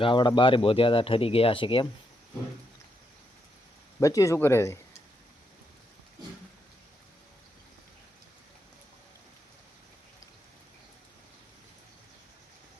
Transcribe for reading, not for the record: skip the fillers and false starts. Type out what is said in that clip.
રાવડા બારે બોધ્યા હતા, ઠરી ગયા છે કેમ? બચ્ચું શું કરે છે?